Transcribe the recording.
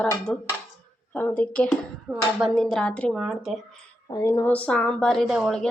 ಅದಕ್ಕೆ ಬಂದಿಂದ ರಾತ್ರಿ ಮಾಡಿದೆ. ಇನ್ನು ಸಾಂಬಾರಿದೆ, ಹೋಳ್ಗೆ.